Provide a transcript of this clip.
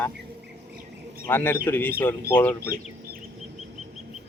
மண் எடுத்து ஒரு வீசி வரும் போட இப்படி.